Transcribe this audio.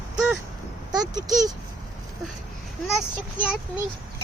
То такий у нас секретний.